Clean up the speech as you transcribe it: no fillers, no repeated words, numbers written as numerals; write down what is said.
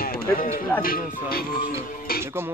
E plis lajan. Sa, monchè. E kòman.